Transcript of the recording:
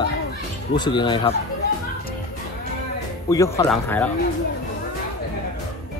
รู้สึกยังไงครับ อุ้ยยกข้างหลังหายแล้ว